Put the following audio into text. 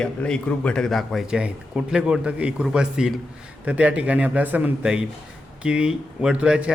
आपल्याला एकरूप घटक दाखवायचे आहेत. कुठले कोणते एकरूप असतील, तर त्या ठिकाणी आपल्याला असं म्हणता येईल की वर्तुळाच्या.